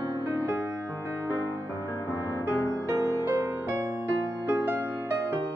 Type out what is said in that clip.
(no speech)